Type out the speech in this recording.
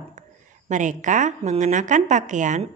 Mereka mengenakan pakaian.